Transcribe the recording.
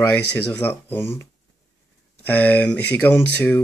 Varieties of that one. If you go onto